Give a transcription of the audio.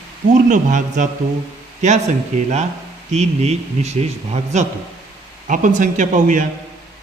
पूर्ण भाग जातो त्या संख्येला 3ने निशेष भाग जातो. आपण संख्या पाहूया.